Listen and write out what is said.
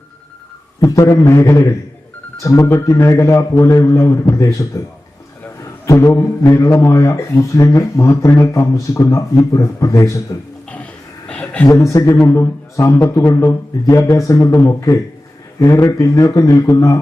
ഇത്തരം മേഖലകളിൽ, ചെമ്പന്തൊട്ടി മേഖല പോലെയുള്ള ഒരു പ്രദേശത്ത്, തുലവും വിരളമായ മുസ്ലിങ്ങൾ മാത്രങ്ങൾ താമസിക്കുന്ന ഈ പ്രദേശത്ത് ജനസംഖ്യ കൊണ്ടും സമ്പത്ത് കൊണ്ടും വിദ്യാഭ്യാസം കൊണ്ടുമൊക്കെ ഏറെ പിന്നോക്കം നിൽക്കുന്ന.